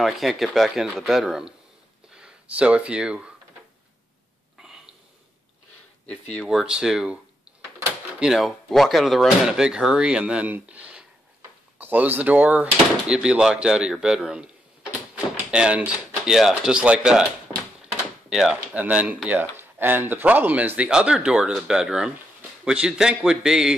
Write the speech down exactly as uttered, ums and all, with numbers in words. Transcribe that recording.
I can't get back into the bedroom. So if you if you were to, you know, walk out of the room in a big hurry and then close the door, you'd be locked out of your bedroom. And yeah, just like that. Yeah, and then, yeah. And the problem is the other door to the bedroom, which you'd think would be